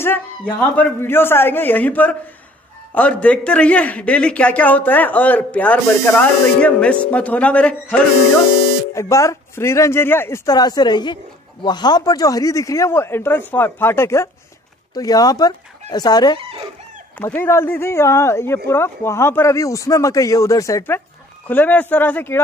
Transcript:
यहाँ पर वीडियोस आएंगे यहीं पर, और देखते रहिए डेली क्या क्या होता है, और प्यार बरकरार रहिए, मिस मत होना मेरे हर वीडियो। एक बार free range area इस तरह से रहेगी। वहां पर जो हरी दिख रही है वो एंट्रेंस फाटक है। तो यहाँ पर सारे मकई डाल दी थी यहाँ, ये पूरा वहां पर अभी उसमें मकई है उधर साइड पे खुले में इस तरह से कीड़ा।